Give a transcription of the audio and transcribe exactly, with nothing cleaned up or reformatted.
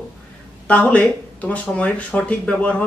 তাহলে তোমার সময়ের সঠিক ব্যবহার হবে।